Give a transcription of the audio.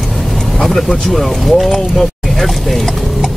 I'm gonna put you in a whole motherfucking everything.